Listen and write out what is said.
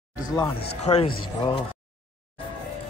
This line is crazy, bro.